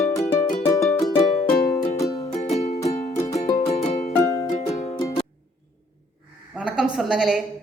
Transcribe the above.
வணக்கம் சொந்தங்களே.